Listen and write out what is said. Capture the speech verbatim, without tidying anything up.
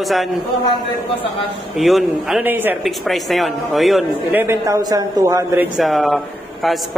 two hundred po sa cash. Yun. Ano na yun, sir? Fixed price na yun. O yun. eleven thousand two hundred sa cash.